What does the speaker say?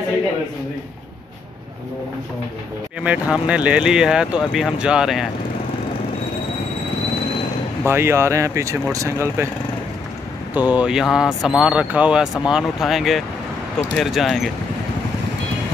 Payment हमने ले ली है, तो अभी हम जा रहे हैं। भाई आ रहे हैं पीछे मोटरसाइकिल पे, तो यहाँ सामान रखा हुआ है, सामान उठाएंगे तो फिर जाएंगे।